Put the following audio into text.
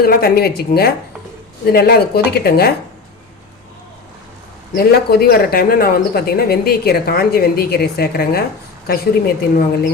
இதெல்லாம் தண்ணி வச்சுக்கோங்க. இது நல்லா அது கொதிக்கட்டுங்க. நல்லா கொதி வர்ற டைமில் நான் வந்து பார்த்திங்கன்னா வெந்தயக்கீரை, காஞ்ச வெந்தயக்கீரை சேர்க்குறேங்க. கசூரி மேத்தின்னுவாங்க இல்லைங்களா.